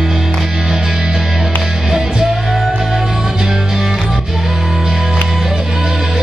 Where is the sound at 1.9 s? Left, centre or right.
Centre.